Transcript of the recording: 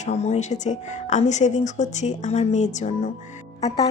সময় এসেছে, আমি সেভিংস করছি আমার মেয়ের জন্য। আর তার